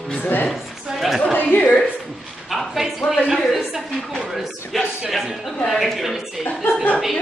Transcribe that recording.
What they heard? Basically, after the second chorus, which goes in infinity, there's going to be.